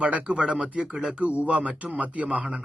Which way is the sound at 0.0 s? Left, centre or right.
Right.